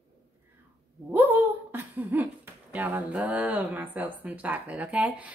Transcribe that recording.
Woohoo! Y'all, I love myself some chocolate, okay?